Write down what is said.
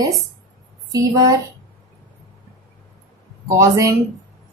Is fever causing